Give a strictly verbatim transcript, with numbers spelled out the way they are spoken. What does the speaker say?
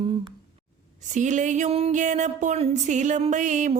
சிலையும் என பொன் சிலம்பை.